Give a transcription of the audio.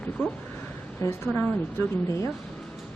그리고 레스토랑은 이쪽인데요.